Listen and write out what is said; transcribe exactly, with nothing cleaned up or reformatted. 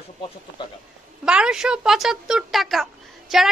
পঁচাত্তর টাকা। বারোশো পঁচাত্তর টাকা। যারা।